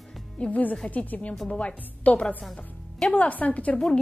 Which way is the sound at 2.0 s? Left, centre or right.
Left.